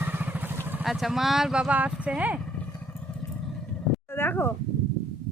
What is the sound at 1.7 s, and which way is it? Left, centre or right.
Speech, right.